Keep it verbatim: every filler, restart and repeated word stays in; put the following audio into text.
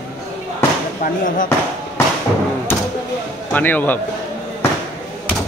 পানী অভাৱ। পানীৰ অভাৱ।